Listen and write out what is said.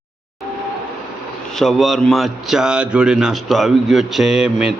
સવારમાં ચા જોડે નાસ્તો આવી ગયો છે. મેં.